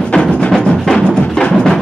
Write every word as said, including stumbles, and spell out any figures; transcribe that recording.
(no speech)